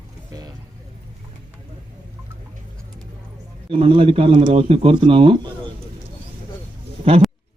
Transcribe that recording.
మండల అధికారులను రావాల్సింది కోరుతున్నాము.